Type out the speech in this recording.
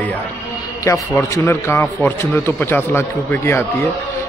यार। क्या फॉर्च्यूनर, कहाँ फॉर्च्यूनर तो 50 लाख रुपए की आती है।